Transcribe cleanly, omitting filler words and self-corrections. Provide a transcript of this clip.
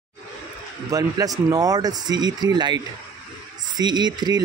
OnePlus Nord CE3 Lite, CE3।